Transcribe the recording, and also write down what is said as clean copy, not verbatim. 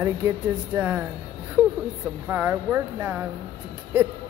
Gotta get this done. It's some hard work now to get.